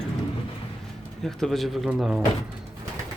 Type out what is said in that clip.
Jak to będzie wyglądało?